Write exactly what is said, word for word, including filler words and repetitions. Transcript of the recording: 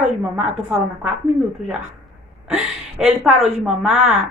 De mamar, tô falando há quatro minutos já. Ele parou de mamar.